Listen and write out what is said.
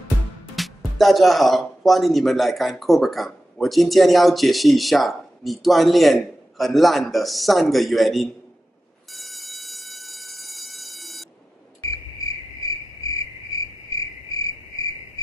大家好，欢迎你们来看 CobraCom。我今天要解释一下你锻炼很烂的3个原因。